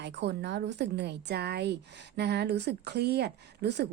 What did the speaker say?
ายคนเนาะรู้สึกเหนื่อยใจนะคะรู้สึกเครียดรู้สึก